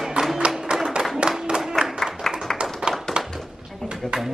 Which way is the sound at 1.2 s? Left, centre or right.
Right.